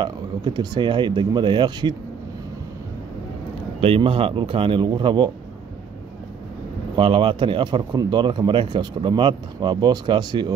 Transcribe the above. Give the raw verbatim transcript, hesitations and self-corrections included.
Wuxuu ka tirsan yahay degmada Yaaqshiid. Qiimaha dhulkaani lagu rabo waa labaatan iyo afar kun doolarka Mareykanka isku dhammaad. Waa booskaasi.